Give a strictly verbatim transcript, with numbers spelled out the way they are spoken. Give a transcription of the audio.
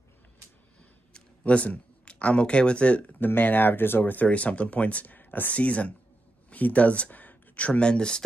Listen, I'm okay with it. The man averages over thirty-something points a season. He does tremendous stuff.